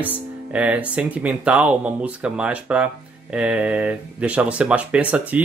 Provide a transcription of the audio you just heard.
sentimental, uma música mais para deixar você mais pensativo.